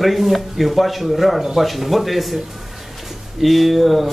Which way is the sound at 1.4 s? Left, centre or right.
Centre.